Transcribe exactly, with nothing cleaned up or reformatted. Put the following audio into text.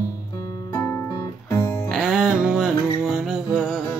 And when one of us.